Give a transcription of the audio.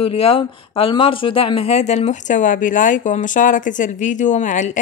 اليوم. المرجو دعم هذا المحتوى بلايك ومشاركة الفيديو مع.